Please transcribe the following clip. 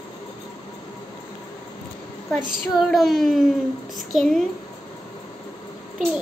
കുറച്ചുകൂടും skin. പിന്നെ.